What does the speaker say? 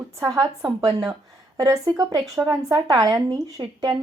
उत्साहात संपन्न. रसिक प्रेक्षकांचा टाळ्यांनी, शिट्ट्यांनी.